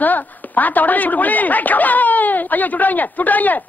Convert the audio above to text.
பார்த்த உடனே சுடு. ஐயோ சுடுறாங்க சுடுறாங்க.